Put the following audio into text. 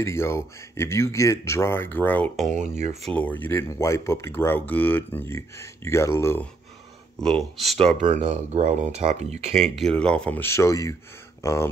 Video, if you get dry grout on your floor, you didn't wipe up the grout good, and you got a little stubborn grout on top and you can't get it off, I'm gonna show you.